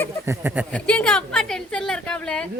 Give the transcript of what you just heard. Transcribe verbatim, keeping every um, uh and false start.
எங்க அப்பா டென்ஷன்ல இருக்காப்ல.